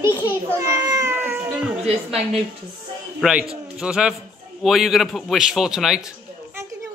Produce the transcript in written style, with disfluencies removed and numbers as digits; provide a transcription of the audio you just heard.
Be careful now. Don't know, this my notice. Right, Joseph, what are you going to wish for tonight? I'm going to